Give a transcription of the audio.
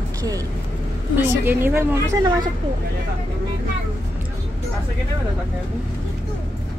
Oke. Nih, Jennifer mau pesan masuk tuh.